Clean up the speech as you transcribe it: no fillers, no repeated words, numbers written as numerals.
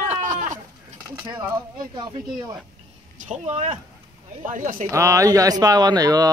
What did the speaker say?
好斜嗱，架飛機啊喂！衝落去啊！喂，呢個四啊！呢個 S by One 嚟喎。